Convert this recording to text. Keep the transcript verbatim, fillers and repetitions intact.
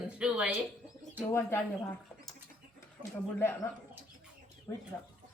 สวย ดูวันจันทร์อย่าพา มันกระบุญแล้วเนาะ วิทย์แล้ว